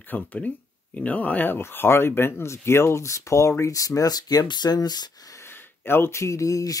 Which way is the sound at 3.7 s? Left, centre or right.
Left.